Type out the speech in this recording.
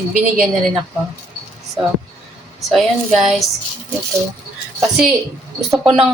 Binigyan niya rin ako. So ayan guys. Ito. Kasi gusto ko ng